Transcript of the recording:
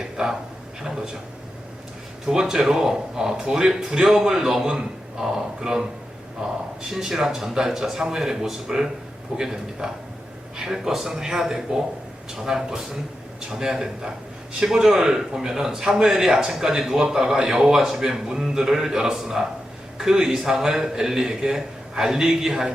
하는 거죠. 두 번째로 두려움을 넘은 그런 신실한 전달자 사무엘의 모습을 보게 됩니다. 할 것은 해야 되고 전할 것은 전해야 된다. 15절 보면은 사무엘이 아침까지 누웠다가 여호와 집의 문들을 열었으나 그 이상을 엘리에게 알리기.